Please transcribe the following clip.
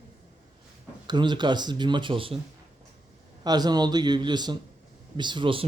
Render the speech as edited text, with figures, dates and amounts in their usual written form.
Kırmızı kartsız bir maç olsun. Her zaman olduğu gibi biliyorsun 1-0 olsun.